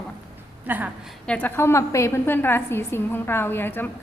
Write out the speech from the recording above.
นะคะอยากจะเข้ามาเปย์เพื่อนๆราศีสิงห์ของเรา อยากจะ